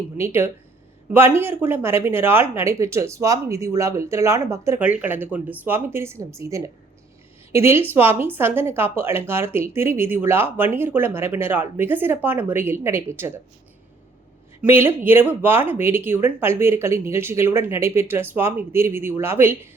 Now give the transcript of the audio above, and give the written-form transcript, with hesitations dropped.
முன்னிட்டு வன்னியர்குல மரபினரால் நடைபெற்ற சுவாமி வீதி உலாவில் திரளான பக்தர்கள் கலந்து கொண்டு சுவாமி தரிசனம் செய்தனர். இதில் சுவாமி சந்தன காப்பு அலங்காரத்தில் திருவீதி உலா வன்னியர்குல மரபினரால் மிக சிறப்பான முறையில் நடைபெற்றது. மேலும் இரவு வான வேடிக்கையுடன் பல்வேறு கலை நிகழ்ச்சிகளுடன் நடைபெற்ற சுவாமி திருவீதி உலாவில்